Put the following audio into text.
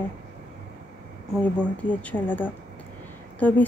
मुझे बहुत ही अच्छा लगा। तो अभी।